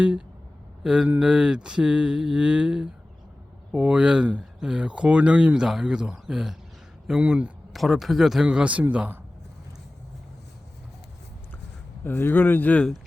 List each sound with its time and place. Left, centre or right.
0.0 s a man's voice: centre
0.8 s a sound: centre
7.2 s a man's voice: right
7.7 s a man's voice: centre
8.4 s a man's voice: centre
12.0 s speech: left